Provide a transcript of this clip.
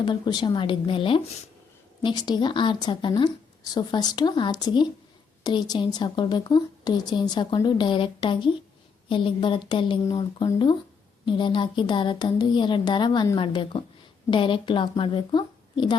Double crochet ಮಾಡಿದ ಮೇಲೆ next ಈಗ ಆರ್ಚ್ ಹಾಕೋಣ. ಸೊ ಫಸ್ಟು ಆರ್ಚ್ಗೆ 3 ಚೈನ್ಸ್ ಹಾಕ್ಕೊಳ್ಬೇಕು. 3 ಚೈನ್ಸ್ ಹಾಕ್ಕೊಂಡು ಡೈರೆಕ್ಟಾಗಿ ಎಲ್ಲಿಗೆ ಬರುತ್ತೆ ಅಲ್ಲಿಗೆ ನೋಡಿಕೊಂಡು ನೀಡಲ್ ಹಾಕಿ ದಾರ ತಂದು 2 ದಾರ ಒಂದು ಮಾಡಬೇಕು, ಡೈರೆಕ್ಟ್ ಲಾಕ್ ಮಾಡಬೇಕು.